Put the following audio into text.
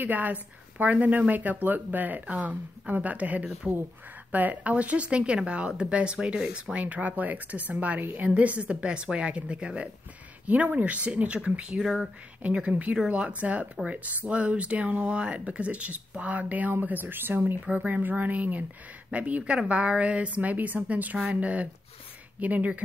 You guys, pardon the no makeup look, but I'm about to head to the pool. But I was just thinking about the best way to explain Triplex to somebody, and this is the best way I can think of it. You know when you're sitting at your computer and your computer locks up or it slows down a lot because it's just bogged down because there's so many programs running, and maybe you've got a virus, maybe something's trying to get into your